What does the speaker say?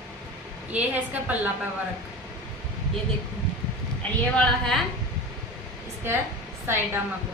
ये है इसका पल्ला पे वर्क, ये देखो। और ये वाला है इसका साइडा में।